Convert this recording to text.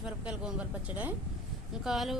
మిరపకాయల గోంగూర పచ్చడి. ఇంకా.